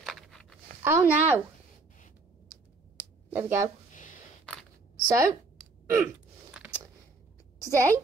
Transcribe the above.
Oh no. There we go. So, today